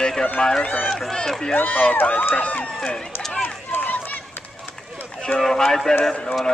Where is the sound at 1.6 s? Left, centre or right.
Left.